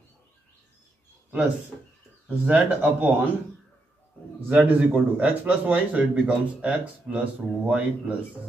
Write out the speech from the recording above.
Plus z upon z is equal to x plus y, so it becomes x plus y plus